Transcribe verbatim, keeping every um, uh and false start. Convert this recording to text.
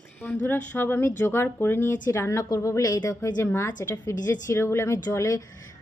বন্ধুরা, সব আমি জোগাড় করে নিয়েছি রান্না করবো বলে। এই দেখো, এই যে মাছ, এটা ফ্রিজে ছিল বলে আমি জলে।